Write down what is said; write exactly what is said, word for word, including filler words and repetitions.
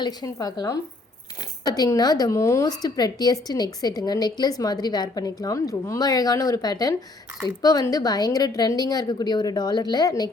Collection பார்க்கலாம். பார்த்தீங்கன்னா the most ப்ரெட்டியஸ்ட் neck செட்டுங்க. Necklace மாதிரி வேர் பண்ணிக்கலாம். ரொம்ப அழகான ஒரு பேட்டர்ன். ஸோ இப்போ வந்து பயங்கர ட்ரெண்டிங்காக இருக்கக்கூடிய ஒரு டாலரில் நெக்.